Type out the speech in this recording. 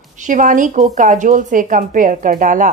शिवानी को काजोल से कंपेयर कर डाला।